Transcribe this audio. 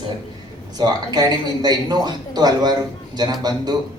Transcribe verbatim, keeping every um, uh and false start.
Sir. So ಅಕಾಡೆಮಿಯಿಂದ ಇನ್ನೂ ಹತ್ತು ಹಲವಾರು ಜನ ಬಂದು.